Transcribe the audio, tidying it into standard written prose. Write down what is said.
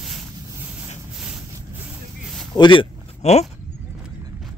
어디? 어?